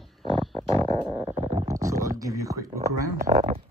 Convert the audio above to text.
Thought I'd give you a quick look around.